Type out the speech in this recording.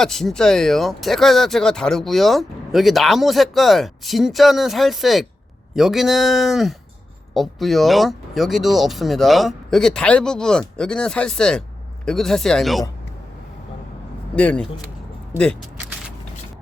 진짜예요. 색깔 자체가 다르고요. 여기 나무 색깔 진짜는 살색, 여기는 없고요. 여기도 없습니다. 여기 달 부분, 여기는 살색, 여기도 살색 아닙니다. 네, 형님. 네.